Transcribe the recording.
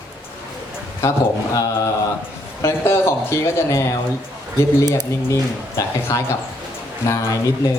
ครับผม character ของทีก็จะแนวเรียบๆนิ่งๆ แต่คล้ายๆกับนายนิดนึง